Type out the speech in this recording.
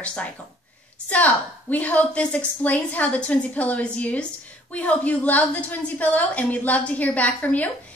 Cycle. So we hope this explains how the Twinzy Pillow is used. We hope you love the Twinzy Pillow, and we'd love to hear back from you.